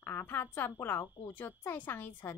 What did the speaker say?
啊，怕钻不牢固，就再上一层。